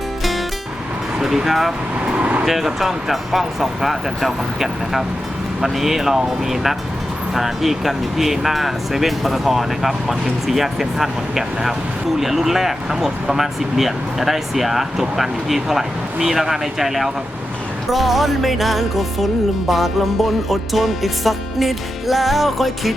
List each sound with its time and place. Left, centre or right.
1.5 s music: centre
2.1 s speech: right
2.5 s music: centre
12.2 s speech: centre
15.1 s music: centre
16.2 s speech: centre
17.9 s music: centre